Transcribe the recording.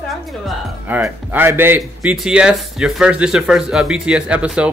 Talking about? All right, babe. BTS, this your first BTS episode.